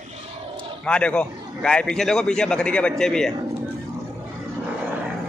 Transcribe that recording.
वहाँ देखो गाय, पीछे देखो, पीछे बकरी के बच्चे भी है।